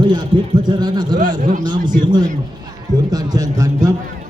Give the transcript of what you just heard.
พญาเพชรพัชรนาคราชร่องน้ำสีน้ำเงิน ผลการแข่งขันครับ